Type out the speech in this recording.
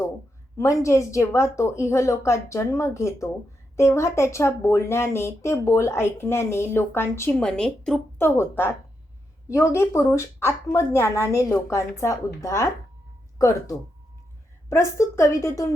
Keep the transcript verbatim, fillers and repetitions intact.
म्हणजेच जेव्हा तो इहलोकात जन्म घेतो तेव्हा त्याच्या बोलण्याने, ते बोल ऐकण्याने लोकांची मने तृप्त होतात. योगी पुरुष आत्मज्ञानाने लोकांचा उद्धार करतो. प्रस्तुत कवितेतून.